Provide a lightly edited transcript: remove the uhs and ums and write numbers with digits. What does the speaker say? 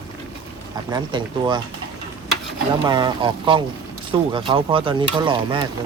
อาบน้ำแต่งตัว แล้วมาออกกล้องสู้กับเขาเพราะตอนนี้เขาหล่อมากเลย